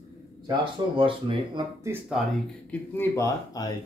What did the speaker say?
400 वर्ष में 29 तारीख कितनी बार आएगी?